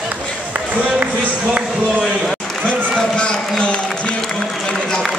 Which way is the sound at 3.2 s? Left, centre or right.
Centre.